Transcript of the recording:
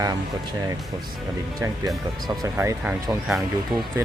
ามกดแชร์กดกระดิ่งแจ้งเตือนกด Subscribe ทางช่องทาง YouTube.